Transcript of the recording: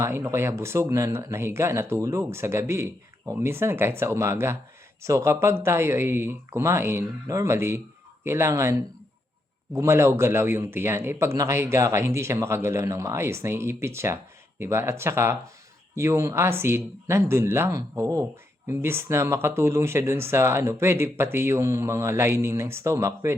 O kaya busog na nahiga, natulog sa gabi o minsan kahit sa umaga. So kapag tayo ay kumain, normally, kailangan gumalaw-galaw yung tiyan. Eh pag nakahiga ka, hindi siya makagalaw ng maayos, naiipit siya, di ba? At saka yung acid nandun lang. Oo. Imbis na makatulong siya dun sa ano, pwede pati yung mga lining ng stomach, pwede.